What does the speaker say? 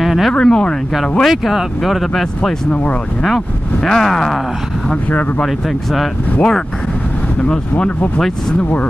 And every morning, gotta wake up and go to the best place in the world, you know? Yeah, I'm sure everybody thinks that. Work, the most wonderful place in the world.